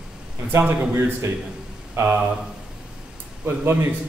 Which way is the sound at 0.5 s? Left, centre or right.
Right.